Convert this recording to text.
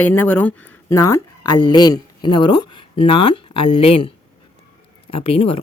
என்ன வரும்? நான் அல்லேன். என்ன வரும்? நான் அல்லேன் அப்படின்னு வரும்.